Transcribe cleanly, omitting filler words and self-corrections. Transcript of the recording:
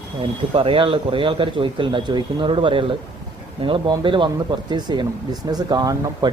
എനിക്ക് പറയാനുള്ളത്, കുറേ ആൾക്കാർ ചോദിക്കലുണ്ട്, ചോദിക്കുന്നവരോട് പറയാനുള്ളത്, നിങ്ങൾ ബോംബെയിൽ വന്ന് പർച്ചേസ് ചെയ്യണം, ബിസിനസ് കാണണം.